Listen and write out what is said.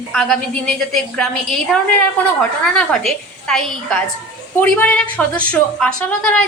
আগামী দিনে যাতে গ্রামে এই ধরনের আর কোনো ঘটনা না ঘটে, তাই এই কাজ। পরিবারের এক সদস্য আশালতা রায়।